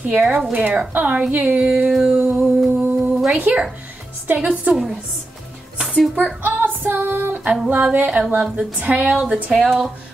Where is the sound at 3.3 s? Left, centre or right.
Right.